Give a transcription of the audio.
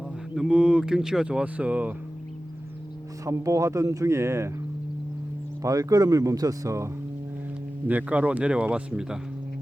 너무 경치가 좋아서 산보하던 중에 발걸음을 멈춰서 냇가로 내려와 봤습니다.